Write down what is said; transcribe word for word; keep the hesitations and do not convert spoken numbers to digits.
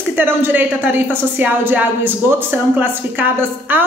Que terão direito à tarifa social de água e esgoto serão classificadas